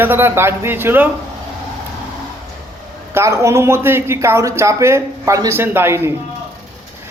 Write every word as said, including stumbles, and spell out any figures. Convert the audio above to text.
ডাক দিয়েছিল, কার অনুমতি কি কারোর চাপে পারমিশন দেয়নি।